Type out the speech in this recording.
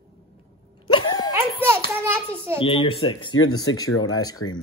I'm 6. I'm actually 6. Yeah, you're 6. You're the 6-year-old ice cream.